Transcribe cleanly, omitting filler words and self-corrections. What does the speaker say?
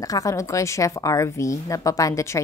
Nakakanood ko kay Chef RV na Papanda.